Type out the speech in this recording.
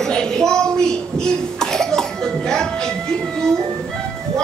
For me, if I lose the game, I give you.